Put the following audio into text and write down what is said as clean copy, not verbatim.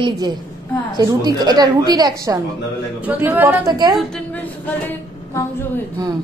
যে সেই রুটি, এটা রুটির অ্যাকশন। রুটির পর থেকে 2-3 পিস খালি মাংস খেয়েছি।